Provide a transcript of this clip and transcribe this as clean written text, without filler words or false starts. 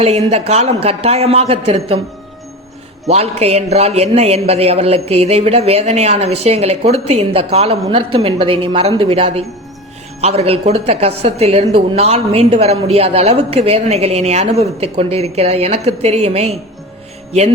இந்த காலம் கட்டாயமாக திருத்தும். வாழ்க்கை என்றால் என்ன என்பதை அவர்களுக்கு இதைவிட வேதனையான விஷயங்களை கொடுத்து இந்த காலம் உணர்த்தும் என்பதை நீ மறந்து விடாதே. அவர்கள் கொடுத்த கஷ்டத்திலிருந்து உன்னால் மீண்டு வர முடியாத அளவுக்கு வேதனைகளை நீ அனுபவித்துக் கொண்டிருக்கிறாய். எனக்கு தெரியுமே.